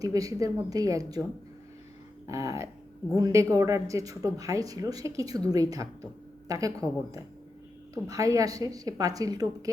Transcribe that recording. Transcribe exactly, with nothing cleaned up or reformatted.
প্রতিবেশীদের মধ্যেই একজন গুন্ডে গৌড়ার যে ছোট ভাই ছিল সে কিছু দূরেই থাকতো, তাকে খবর দেয়। তো ভাই আসে, সে পাঁচিল টপকে।